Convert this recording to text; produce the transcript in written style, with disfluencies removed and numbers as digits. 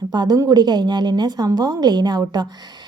അപ്പോൾ അതും കൂടി കഴിഞ്ഞാൽ തന്നെ സംഭവം ക്ലീൻ ആവും കേട്ടോ.